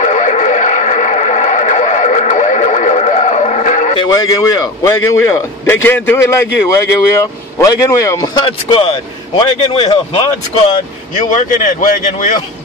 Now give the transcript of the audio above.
Hey, Wagon Wheel, Wagon Wheel. They can't do it like you, Wagon Wheel. Wagon Wheel, Mod Squad. Wagon Wheel, Mod Squad. You working it, Wagon Wheel.